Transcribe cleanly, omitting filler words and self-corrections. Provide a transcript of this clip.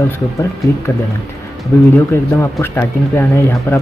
उसके ऊपर क्लिक कर देना है। अभी वीडियो को एकदम आपको स्टार्टिंग पे आना है। यहाँ पर आप।